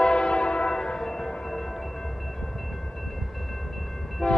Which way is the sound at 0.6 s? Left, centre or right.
Left.